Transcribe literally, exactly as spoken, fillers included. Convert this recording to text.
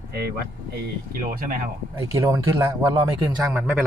ไอ้วัดไอ้กิโลใช่ไหมครับผม ไอ้กิโลมันขึ้นแล้ววัดรอบไม่ขึ้นช่างมันไม่เป็นไร